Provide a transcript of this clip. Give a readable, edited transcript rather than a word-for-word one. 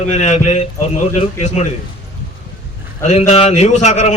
ಮೇಲೆ ಆಗಲಿ, ಅವ್ರ ಮೂರು ಜನಕ್ಕೂ ಕೇಸ್ ಮಾಡಿದ್ವಿ. ಅದರಿಂದ ನೀವು ಸಹಕಾರ.